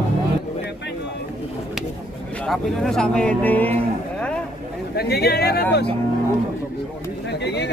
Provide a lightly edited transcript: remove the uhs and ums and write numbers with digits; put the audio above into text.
Tapi ini sama ini. Dagingnya enak, Bos. Dagingnya.